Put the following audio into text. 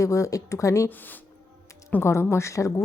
দেবো একটুখানি গরম মশলার গুঁড়ো।